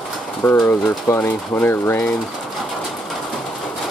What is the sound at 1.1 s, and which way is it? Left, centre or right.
Speech, left.